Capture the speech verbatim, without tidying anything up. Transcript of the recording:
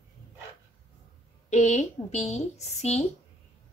A B C.